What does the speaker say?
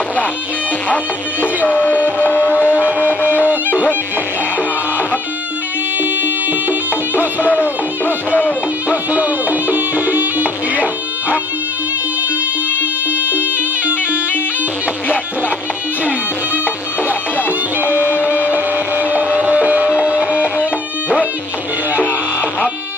Up. Siap. Terus, terus, terus, terus. Iya. Up. Ya,